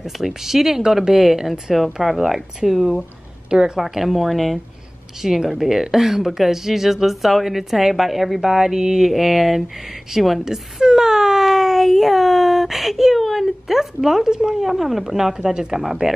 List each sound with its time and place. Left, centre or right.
0.0 s a woman's voice: centre
3.4 s a woman's voice: right
4.0 s speech: centre
5.2 s a woman's voice: centre
9.1 s speech: centre
10.4 s speech: centre
11.4 s speech: centre
13.7 s a woman's voice: centre
14.3 s speech: right
14.6 s speech: centre
15.1 s speech: centre